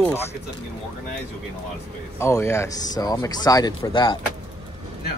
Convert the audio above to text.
Sockets up and get them organized, you'll gain a lot of space. Oh yes, so I'm excited for that.